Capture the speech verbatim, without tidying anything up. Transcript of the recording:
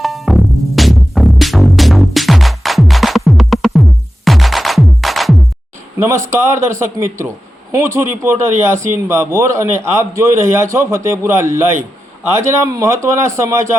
નમસ્કાર દર્શક મિત્રો, હું છું રિપોર્ટર યાસીન ભાભોર અને આપ જોઈ રહ્યા છો ફતેપુરા લાઈવ. આજના મહત્વના સમાચાર.